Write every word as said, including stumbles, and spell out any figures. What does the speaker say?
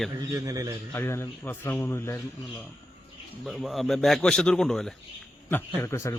അഴുകിയ നിലയിലായിരുന്നു. അഴുകിയ വസ്ത്രമൊന്നും ഇല്ലായിരുന്നു എന്നുള്ളതാണ്. ബാക്ക് വശത്തൂർ കൊണ്ടുപോയല്ലേ? ആ, കിഴക്ക് സൈഡിൽ.